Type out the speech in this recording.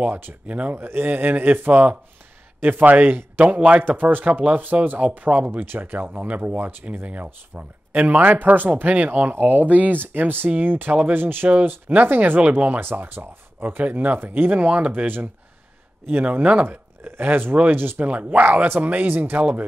Watch it, you know? And if I don't like the first couple episodes, I'll probably check out and I'll never watch anything else from it. In my personal opinion on all these MCU television shows, nothing has really blown my socks off, okay? Nothing. Even WandaVision, you know, none of it has really just been like, wow, that's amazing television.